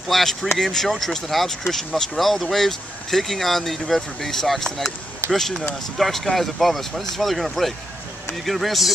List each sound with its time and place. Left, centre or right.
0.1 s speech: centre
5.2 s a sound: right
5.9 s speech: centre